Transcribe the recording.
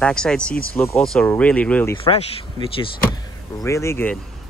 Backside seats look also really, really fresh, which is really good.